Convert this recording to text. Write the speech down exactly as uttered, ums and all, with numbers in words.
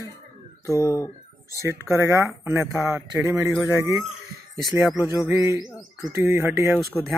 तो सेट करेगा, अन्यथा टेढ़ी मेढ़ी हो जाएगी। इसलिए आप लोग जो भी टूटी हुई हड्डी है उसको ध्यान।